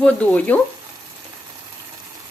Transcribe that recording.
Водою.